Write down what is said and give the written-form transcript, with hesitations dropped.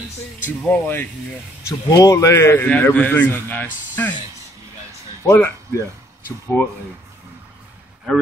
Chipotle, yeah. Chipotle and everything. Nice. Yes, you guys heard. What? Yeah, Chipotle.